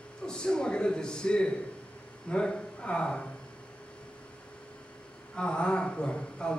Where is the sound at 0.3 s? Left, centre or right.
Centre.